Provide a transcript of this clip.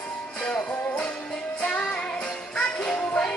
To hold me tight. I keep waiting.